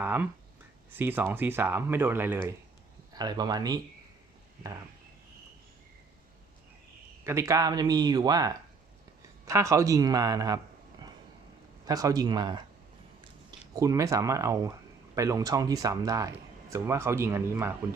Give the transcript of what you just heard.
3 C 2 C 3ไม่โดนอะไรเลย อะไรประมาณนี้นะครับ กติกามันจะมีอยู่ว่า ถ้าเขายิงมานะครับ ถ้าเขายิงมา คุณไม่สามารถเอาไปลงช่องที่ซ้ำได้ สมมติว่าเขายิงอันนี้มาคุณ